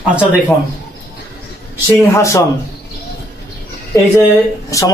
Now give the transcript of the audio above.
আচ্ছা দেখুন, সিংহাসন, এই যে।